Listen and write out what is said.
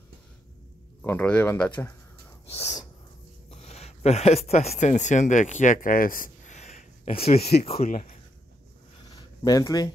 Con radio de bandacha. Pero esta extensión de aquí a acá es ridícula. Bentley.